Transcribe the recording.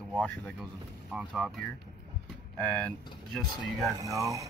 The washer that goes on top here. And just so you guys know,